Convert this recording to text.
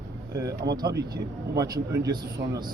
Ama tabii ki bu maçın öncesi sonrası.